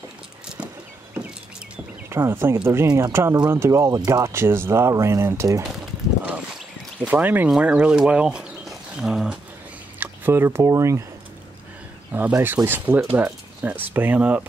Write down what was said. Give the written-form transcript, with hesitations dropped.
I'm trying to think if there's any, I'm trying to run through all the gotchas that I ran into. The framing went really well. Footer pouring, I basically split that span up.